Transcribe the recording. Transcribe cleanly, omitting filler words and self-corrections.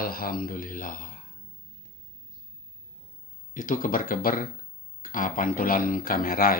Alhamdulillah. Itu keber-keber pantulan kamera.